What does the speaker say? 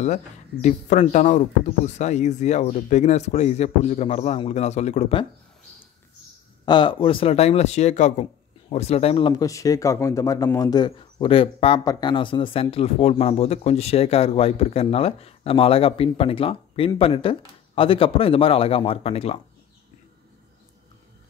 டிஃப்ரெண்ட்டான ஒரு புது புதுசாக ஈஸியாக ஒரு பிகினர்ஸ் கூட ஈஸியாக புரிஞ்சுக்கிற மாதிரி தான் உங்களுக்கு நான் சொல்லிக் கொடுப்பேன். ஒரு சில டைமில் ஷேக் ஆகும், ஒரு சில டைமில் நமக்கு ஷேக் ஆகும். இந்த மாதிரி நம்ம வந்து ஒரு பேப்பர் கேன்வாஸ் வந்து சென்ட்ரல் ஃபோல்ட் பண்ணும்போது கொஞ்சம் ஷேக் ஆகிறதுக்கு வாய்ப்பு இருக்கிறதுனால நம்ம அழகாக பின் பண்ணிக்கலாம். பின் பண்ணிவிட்டு அதுக்கப்புறம் இந்த மாதிரி அழகாக மார்க் பண்ணிக்கலாம்.